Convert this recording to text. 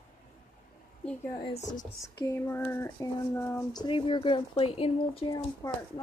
Hey guys, it's Gamer, and today we are going to play Animal Jam Part